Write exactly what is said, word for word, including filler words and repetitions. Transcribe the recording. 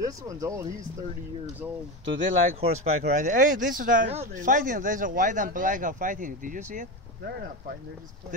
This one's old. He's thirty years old. Do they like horseback riding? Hey, this is uh, Yeah, they fighting. There's a white and black are fighting. Did you see it? They're not fighting. They're just playing.